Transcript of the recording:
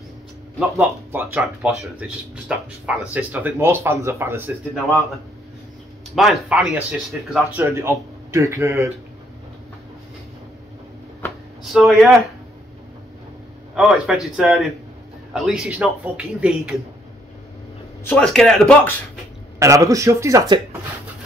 Not like trying to be posh or anything, it's just fan assisted. I think most fans are fan assisted now, aren't they? Mine's fanny assisted because I turned it on, dickhead. So yeah. Oh, it's vegetarian. At least it's not fucking vegan. So let's get out of the box and have a good shufties at it.